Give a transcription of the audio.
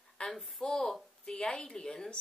And for the aliens,